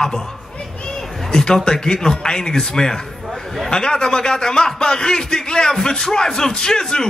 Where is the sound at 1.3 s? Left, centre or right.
Centre.